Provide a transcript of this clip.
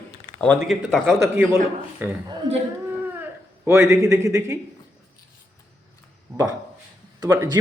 আমার দিকে একটু তাকাও, তাকিয়ে বলো। ওই দেখি দেখি দেখি। বাহ, তোমার।